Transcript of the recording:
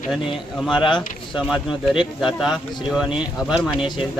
અને અમારા સમાજનો દરેક દાતાશ્રીઓને આભાર માનીએ છીએ.